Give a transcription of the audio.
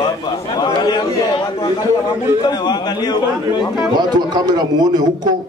Watu wa kamera muone huko.